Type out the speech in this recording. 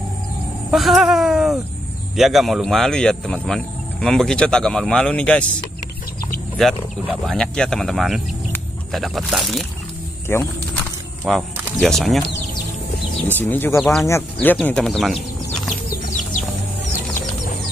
Wow, dia agak malu-malu ya teman-teman. Memang bekicot agak malu-malu nih guys. Lihat, udah banyak ya teman-teman. Kita dapat tadi keong. Wow, biasanya di sini juga banyak. Lihat nih teman-teman.